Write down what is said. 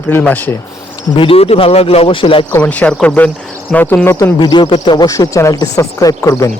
April মাসে। ভিডিওটি ভালো লাগলে অবশ্যই like, comment, share করবেন। নতুন নতুন ভিডিও পেতে অবশ্যই চ্যানেলটি সাবস্ক্রাইব করবেন।